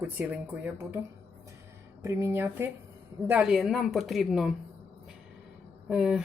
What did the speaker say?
Ціленьку я буду приміняти. Далі нам потрібно.